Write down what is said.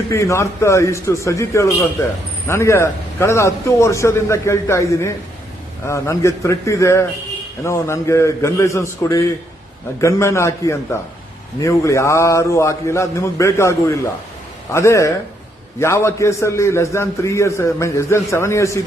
North East Sajith ಹೇಳಿದ್ರಂತೆ, ನನಗೆ ಕಳೆದ 10 ವರ್ಷದಿಂದ ಕೇಳ್ತಾ ಇದ್ದೀನಿ, ನನಗೆ ಥ್ರೆಟ್ ಇದೆ ಏನೋ, ನನಗೆ ಗನ್ ಲೈಸೆನ್ಸ್ ಕೊಡಿ, ಗನ್ಮ್ಯಾನ್ ಹಾಕಿ ಅಂತ. ನೀವುಗಳು ಯಾರು ಹಾಕ್ಲಿಲ್ಲ, ಅದು ನಿಮಗೆ ಬೇಕಾಗೂ ಇಲ್ಲ. ಅದೇ ಯಾವ ಕೇಸಲ್ಲಿ less than 3 years, less than 7 years.